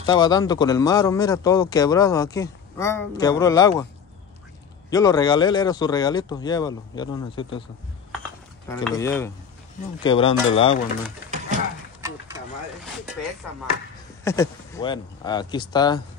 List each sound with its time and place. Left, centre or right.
0.0 s speech: centre
4.8 s speech: centre
8.8 s speech: centre
11.5 s speech: right
14.2 s speech: centre